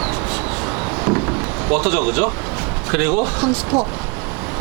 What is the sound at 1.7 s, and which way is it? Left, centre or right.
Speech, centre.